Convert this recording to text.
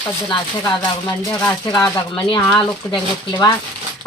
ದಿನ ಹಸಿಗಾದಾಗ ಮಂದ್ಯಾಗ ಹಸಿಗಾದಾಗ ಮನೆ ಹಾಲು ಉಕ್ಕದಂಗೆ ಉಕ್ಲಿವ.